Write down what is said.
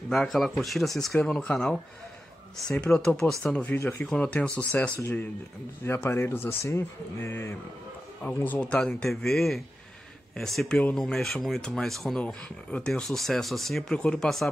Dá aquela curtida, se inscreva no canal. Sempre eu tô postando vídeo aqui quando eu tenho sucesso de aparelhos assim. Alguns voltados em TV. CPU não mexe muito, mas quando eu tenho sucesso assim, eu procuro passar.